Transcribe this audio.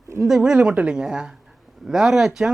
இந்த வீடியோவில் மட்டும் இல்லைங்க, வேறு சேனல்.